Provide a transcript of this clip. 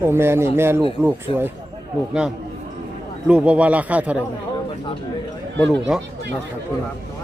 โอ้แม่นี่แม่ลูกลูกสวย ลูกงาม ลูกบ่ว่าราคาเท่าไหร่นะ บ่รู้เนาะนะครับพี่น้อง